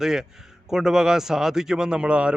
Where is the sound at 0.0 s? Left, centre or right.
Centre.